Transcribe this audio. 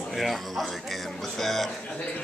You know, like, and with that,